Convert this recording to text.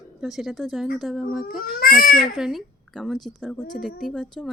তো সেটাতেও জয়েন হতে হবে আমাকে, ভার্চুয়াল ট্রেনিং। কেমন চিৎকার করছে দেখতেই পাচ্ছ।